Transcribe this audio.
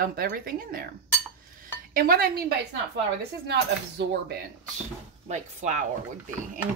Dump everything in there. And what I mean by it's not flour, this is not absorbent like flour would be. And